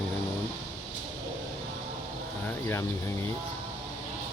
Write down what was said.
ทางโน้น อีกลำหนึ่งทางนี้